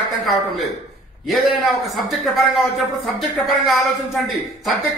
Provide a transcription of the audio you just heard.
అర్థం కావటం లేదు. ఏదైనా ఒక సబ్జెక్ట్ పరంగా వచ్చినప్పుడు సబ్జెక్ట్ పరంగా ఆలోచించండి. సబ్జెక్ట్.